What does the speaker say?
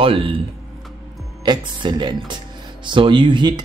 Excellent. So you hit